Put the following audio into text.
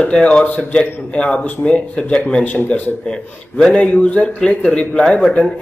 होता है और सब्जेक्ट आप उसमें सब्जेक्ट मेंशन कर सकते हैं। When a user click reply button।